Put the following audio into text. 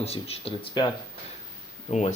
Чи 35. Ось.